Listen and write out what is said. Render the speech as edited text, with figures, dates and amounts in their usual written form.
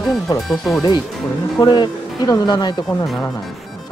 全部ほら塗装レイ。これね、これ色塗らないとこんなにならない。